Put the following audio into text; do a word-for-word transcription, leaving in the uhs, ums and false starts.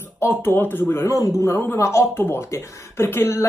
otto volte superiore, non una, non due, ma otto volte, perché la